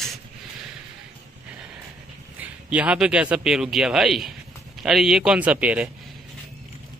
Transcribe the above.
यहाँ पे कैसा पेड़ उग गया भाई? अरे ये कौन सा पेड़ है?